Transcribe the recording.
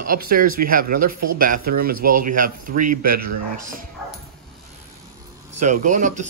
Upstairs, we have another full bathroom, as well as we have 3 bedrooms. So going up the